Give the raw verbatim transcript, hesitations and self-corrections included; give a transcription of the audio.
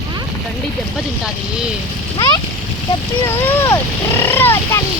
బండి దెబ్బ తింటాది. చెప్పులు.